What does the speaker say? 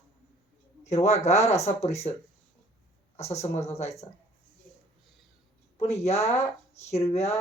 हिरवागार असा परिसर असा समजला जायचा. पण या हिरव्या.